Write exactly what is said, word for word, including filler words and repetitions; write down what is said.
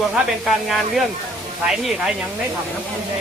วงถ้าเป็นการงานเรื่องขายที่ขายหยังในถ้ำน้ำพุใหญ่